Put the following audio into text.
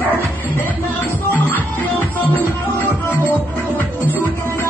And I'm so high, I'm so loud. Together.